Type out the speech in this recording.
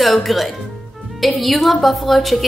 So good. If you love buffalo chicken,